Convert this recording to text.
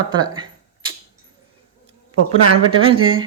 వత్తలే. పప్పు నానబెట్టవేంటి?